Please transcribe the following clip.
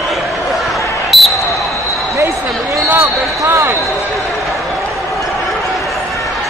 Mason, we ain't out. There's time.